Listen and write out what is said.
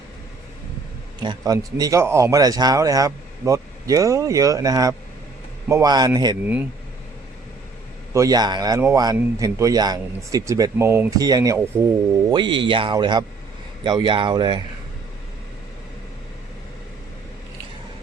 นะตอนนี้ก็ออกมาแต่เช้าเลยครับ รถเยอะๆนะครับ เมื่อวานเห็น ตัวอย่างแล้วเมื่อวานเห็นตัวอย่าง10 11โมงเที่ยงเนี่ยโอ้โห ยาวเลยครับ ยาวๆเลย